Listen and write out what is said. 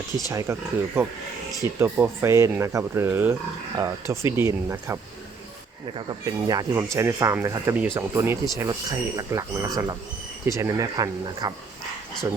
ที่ใช้ก็คือพวกคีโตโปรเฟนนะครับหรือ โทฟิดีนนะครับ ก็เป็นยาที่ผมใช้ในฟาร์มนะครับ จะมีอยู่ 2 ตัวนี้ที่ใช้ลดไข้หลักๆนะครับสำหรับที่ใช้ในแม่พันธุ์นะครับ ส่วน